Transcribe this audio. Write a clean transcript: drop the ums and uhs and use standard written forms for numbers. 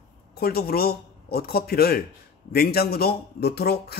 콜드브루 커피를 냉장고도 놓도록.